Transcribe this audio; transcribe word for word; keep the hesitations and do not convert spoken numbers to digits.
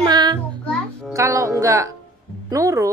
Kalau nggak nurut.